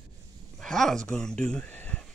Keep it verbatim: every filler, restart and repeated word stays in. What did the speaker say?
How it's gonna do.